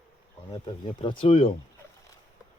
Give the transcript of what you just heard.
One pewnie pracują.